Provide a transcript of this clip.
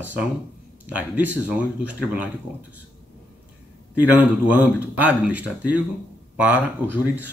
Das decisões dos tribunais de contas, tirando do âmbito administrativo para o